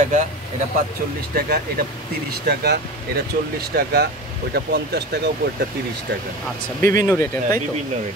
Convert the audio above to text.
টাকা, এটা 45 টাকা, এটা 30 টাকা, এটা 40 টাকা, ওইটা 50 টাকা, উপরটা 30 টাকা। আচ্ছা, বিভিন্ন রেটের, তাই তো? বিভিন্ন।